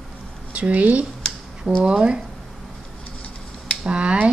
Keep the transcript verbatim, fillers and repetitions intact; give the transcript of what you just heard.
three, four, five.